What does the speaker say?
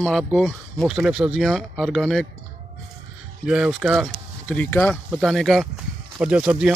आपको मुख्तलिफ़ सब्ज़ियाँ ऑर्गेनिक जो है उसका तरीका बताने का, और जब सब्ज़ियाँ।